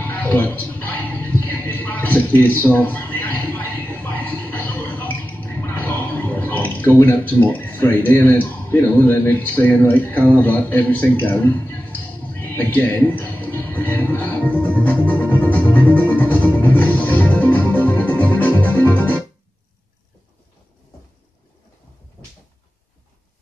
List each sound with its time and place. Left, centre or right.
0.0 s music: left